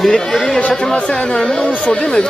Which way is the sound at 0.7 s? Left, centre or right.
Left.